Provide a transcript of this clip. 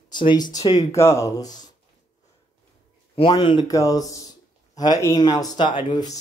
To these two girls. One of the girls, her email started with